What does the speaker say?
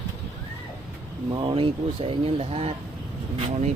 Good morning po sa inyong lahat. Good morning.